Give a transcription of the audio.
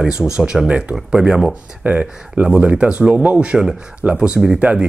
Su un social network. Poi abbiamo la modalità slow motion, la possibilità di